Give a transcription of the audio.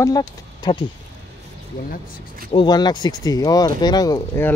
1 lakh 30. 1 lakh 60. Oh, 1 lakh 60. Oh, ripengrang,